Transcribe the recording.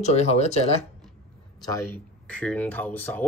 最後一隻咧就係拳頭手。